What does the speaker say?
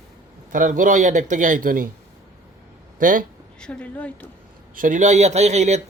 তারার গরো আইয়া ডেক থাকি খাইতো নি? তে? শরীরও আইতো। শরীরো আইয়া তাই খাইলে।